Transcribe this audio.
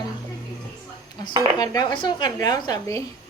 Asukar daw, sabi.